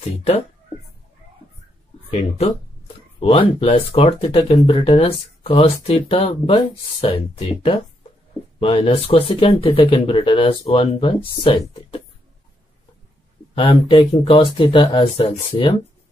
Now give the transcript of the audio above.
Theta into 1 plus cot theta can be written as cos theta by sin theta minus cosecant theta can be written as 1 by sin theta. I am taking cos theta as LCM.